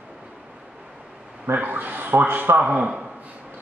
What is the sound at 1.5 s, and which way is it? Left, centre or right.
A man's voice, right.